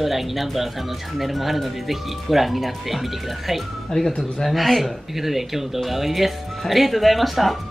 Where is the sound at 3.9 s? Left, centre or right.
Left.